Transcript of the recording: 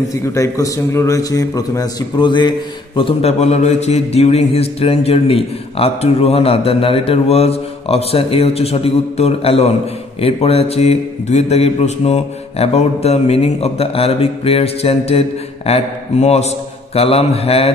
MCQ type কোশ্চেনগুলো রয়েছে। প্রথমে আসছি প্রোজে। প্রথমটা বলা রয়েছে, during his train journey up to Rohana the narrator was, option A হচ্ছে সঠিক উত্তর, অ্যালন। এরপরে আছে দুইয়ের দাগের প্রশ্ন, about the meaning of the Arabic prayers chanted at mosque Kalam had.